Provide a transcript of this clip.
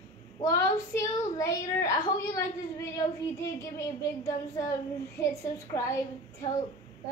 Well, I'll see you later. I hope you liked this video. If you did, give me a big thumbs up, hit subscribe, tell.